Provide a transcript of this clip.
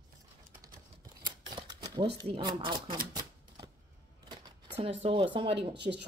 What's the outcome? Ten of Swords. Somebody just